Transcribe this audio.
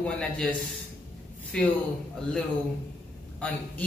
One that just feel a little uneasy.